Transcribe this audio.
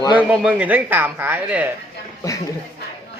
มึงบ่มึงก็ยังตามหาอยู่เด้